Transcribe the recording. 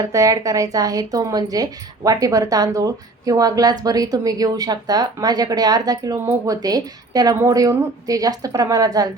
Add करायचा आहे तो म्हणजे वाटीभर तांदूळ किंवा ग्लासभरही तुम्ही घेऊ शकता. माझ्याकडे अर्धा किलो मूग होते, त्याला मोड येऊन ते जास्त प्रमाणात झाले.